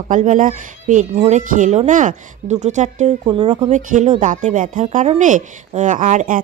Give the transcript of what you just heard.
সকালবেলা পেট ভরে খেলো না, দুটো চারটে ওই কোনো রকমে খেলো দাঁতে ব্যথার কারণে। আর।